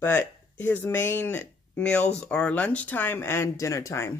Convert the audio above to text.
But his main meals are lunchtime and dinner time.